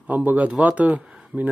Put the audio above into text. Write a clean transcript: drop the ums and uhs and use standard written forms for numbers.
Am băgat vată,